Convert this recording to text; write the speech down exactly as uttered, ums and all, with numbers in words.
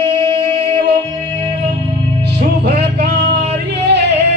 शुभ कार्ये.